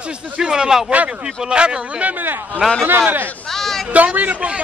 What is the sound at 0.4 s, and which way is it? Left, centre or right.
Speech, centre.